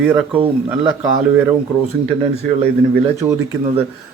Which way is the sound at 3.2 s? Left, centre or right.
Centre.